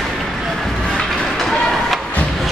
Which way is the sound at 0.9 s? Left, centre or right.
Centre.